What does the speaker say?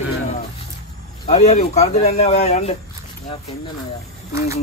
හරි හරි කරදරයක් නෑ ඔයා යන්න. එයා පෙන්නනවා එයා.